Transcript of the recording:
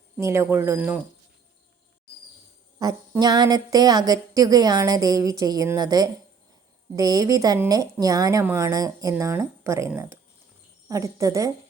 നിലകൊള്ളുന്നു. അജ്ഞാനത്തെ അകറ്റുകയാണ് ദേവി ചെയ്യുന്നത്. ദേവി തന്നെ ജ്ഞാനമാണ് എന്നാണ് പറയുന്നത്. അടുത്തത്.